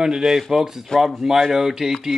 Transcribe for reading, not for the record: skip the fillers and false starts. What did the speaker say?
Today, folks, it's Robert from Idaho TT.